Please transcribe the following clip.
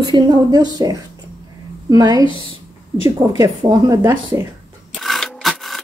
No final deu certo, mas de qualquer forma dá certo.